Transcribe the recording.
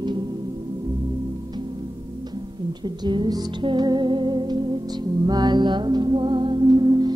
Introduced her to my loved one.